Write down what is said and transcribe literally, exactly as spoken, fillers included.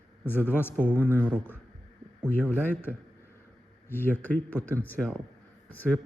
За два з половиною роки. Уявляєте, який потенціал? Це.